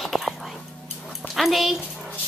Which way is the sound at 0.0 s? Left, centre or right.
Centre.